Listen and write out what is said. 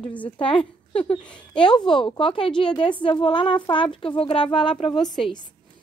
De visitar. Eu vou, qualquer dia desses eu vou lá na fábrica, eu vou gravar lá pra vocês.